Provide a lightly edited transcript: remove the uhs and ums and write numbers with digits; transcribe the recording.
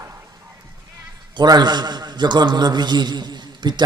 কোরআন যখন নবীজির পিতা।